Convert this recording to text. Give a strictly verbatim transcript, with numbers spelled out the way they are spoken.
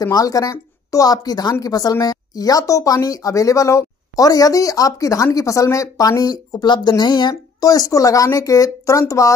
इस्तेमाल करें तो आपकी धान की फसल में या तो पानी अवेलेबल हो, और यदि आपकी धान की फसल में पानी उपलब्ध नहीं है तो इसको लगाने के तुरंत बाद।